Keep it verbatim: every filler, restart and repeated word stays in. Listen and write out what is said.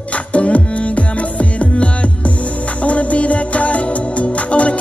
Mm, got me feeling like I wanna be that guy. I wanna.